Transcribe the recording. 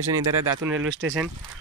इधर है दातुन railway station.